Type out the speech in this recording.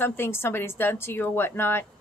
Something somebody's done to you or whatnot.